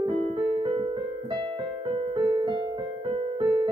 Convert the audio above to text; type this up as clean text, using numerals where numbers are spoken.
(no speech)